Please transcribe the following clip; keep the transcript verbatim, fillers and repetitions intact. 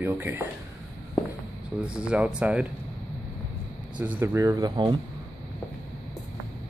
Okay. So this is outside. This is the rear of the home.